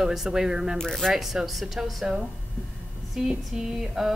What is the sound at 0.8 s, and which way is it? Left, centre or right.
Speech, centre.